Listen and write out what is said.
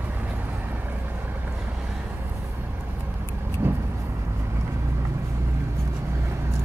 (no speech)